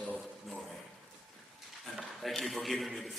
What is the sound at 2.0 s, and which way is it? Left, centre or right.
A man's voice, centre.